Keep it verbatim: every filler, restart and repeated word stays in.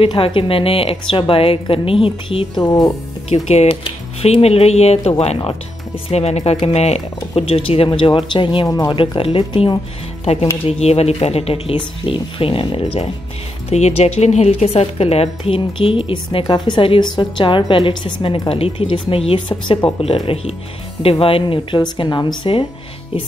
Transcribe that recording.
भी था कि मैंने एक्स्ट्रा बाय करनी ही थी, तो क्योंकि फ्री मिल रही है तो why not, इसलिए मैंने कहा कि मैं कुछ जो चीज़ें मुझे और चाहिए वो मैं ऑर्डर कर लेती हूँ ताकि मुझे ये वाली palette at least free free में मिल जाए। तो ये जैकलिन हिल के साथ कोलैब थी इनकी। इसने काफ़ी सारी उस वक्त चार पैलेट्स इसमें निकाली थी, जिसमें ये सबसे पॉपुलर रही डिवाइन न्यूट्रल्स के नाम से। इस।